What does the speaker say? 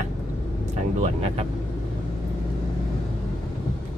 ทางด่วนนะครับ